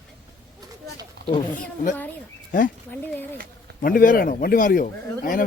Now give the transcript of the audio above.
ഓ, ഏ, വണ്ടി വേറെയാണോ? വണ്ടി മാറിയോ? അങ്ങനെ.